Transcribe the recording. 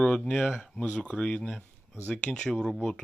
Доброго дня, ми з України. Закінчив роботу.